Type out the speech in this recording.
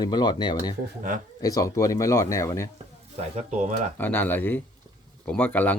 นี่ไม่รอดแน่วันนี้ ฮะ ไอ้สองตัวนี้ไม่รอดแน่วันนี้ ใส่สักตัวไหมล่ะ เอานั่นแหละสิผมว่ากำลัง